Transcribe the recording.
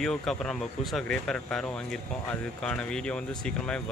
வீடியோவுக்கு அப்புறம் நம்ம புதுசாக கிரே பேரட் பேரும் வாங்கியிருக்கோம். அதுக்கான வீடியோ வந்து சீக்கிரமாக.